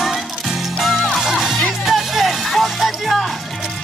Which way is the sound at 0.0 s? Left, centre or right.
Centre.